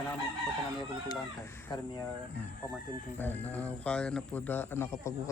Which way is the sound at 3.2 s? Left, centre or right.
Centre.